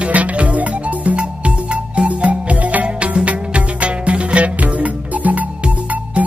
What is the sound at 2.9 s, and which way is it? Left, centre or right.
Music, right.